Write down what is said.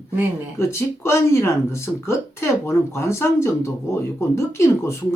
네네. 그 직관이라는 것은 겉에 보는 관상 정도고, 이거 느끼는 그 순간.